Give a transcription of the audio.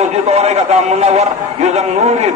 روزی تورے گژھان منور، یُس زن نوٗرِ۔